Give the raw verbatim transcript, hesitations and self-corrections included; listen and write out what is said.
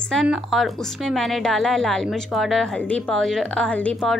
और उसमें मैंने डाला है लाल मिर्च पाउडर, हल्दी पाउडर हल्दी पाउडर।